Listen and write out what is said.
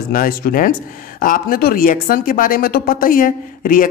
Students, आपने तो reaction के बारे में तो पता ही है। रिएक्शन।